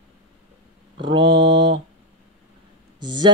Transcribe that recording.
Ra,